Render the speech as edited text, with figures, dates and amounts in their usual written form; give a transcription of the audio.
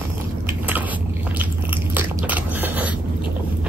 (no speech)